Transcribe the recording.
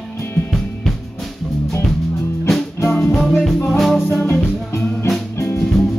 I'm hoping for summertime.